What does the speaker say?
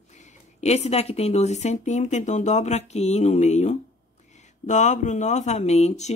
Esse daqui tem 12 centímetros, então dobro aqui no meio. Dobro novamente.